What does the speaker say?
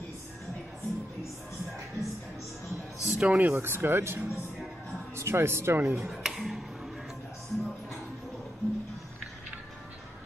Stony looks good. Let's try Stony.